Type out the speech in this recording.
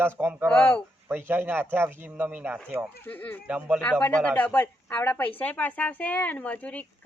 કોમ કરવાનું, પૈસા એના હાથે આવશે, એમનો એના હાથે આમ. ડમ્બલ. આપણને તો ડબલ આવડા પૈસા પાછા આવશે અને મજૂરી.